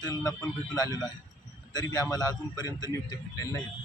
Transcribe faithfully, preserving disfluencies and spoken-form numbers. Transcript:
पण भेटून आलेलो आहे, तरी बी आम्हाला अजूनपर्यंत नियुक्ती भेटलेली नाही.